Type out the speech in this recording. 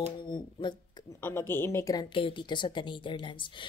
Mag-i-immigrant kayo dito sa the Netherlands.